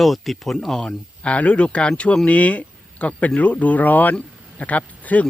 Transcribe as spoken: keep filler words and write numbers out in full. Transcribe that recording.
ติดผลอ่อนอาฤดูกาลช่วงนี้ก็เป็นฤดูร้อนนะครับ ซึ่ง